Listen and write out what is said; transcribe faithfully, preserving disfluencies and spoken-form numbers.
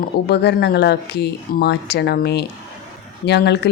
ഉപകരണങ്ങളാക്കി മാറ്റണമേ. ഞങ്ങൾക്ക്.